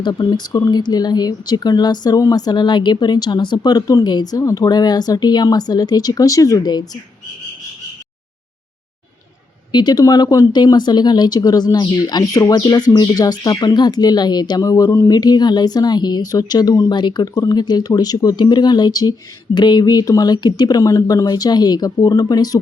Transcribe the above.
आपण मिक्स करून घेतलेलं आहे. चिकनला सर्व मसाला लागेपर्यंत छान असं परतून घ्यायचं आणि थोड्या वेळासाठी या मसाल्यात हे चिकन शिजू द्यायचं. इथे तुम्हाला कोणतेही मसाले घालायची गरज नाही आणि सुरुवातीलाच मीठ जास्त आपण घातलेलं आहे, त्यामुळे वरून मीठही घालायचं नाही. स्वच्छ धुवून बारीक कट करून घेतलेली थोडीशी कोथिंबीर घालायची. ग्रेव्ही तुम्हाला किती प्रमाणात बनवायची आहे का पूर्णपणे.